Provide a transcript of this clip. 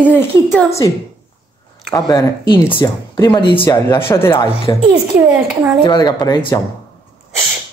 Del kit? Sì. Va bene, iniziamo. Prima di iniziare lasciate like. Iscrivetevi al canale. Attivate la campanella, iniziamo.